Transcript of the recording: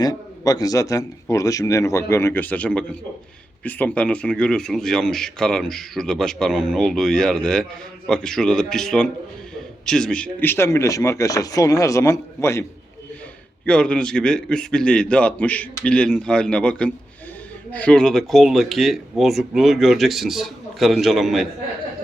Bakın zaten burada şimdi en ufak bir örnek göstereceğim. Bakın. Piston pernosunu görüyorsunuz, yanmış, kararmış. Şurada baş parmağımın olduğu yerde. Bakın şurada da piston çizmiş. İçten birleşim arkadaşlar. Sonu her zaman vahim. Gördüğünüz gibi üst bilyeyi dağıtmış. Bilyenin haline bakın. Şurada da koldaki bozukluğu göreceksiniz. Karıncalanmayı.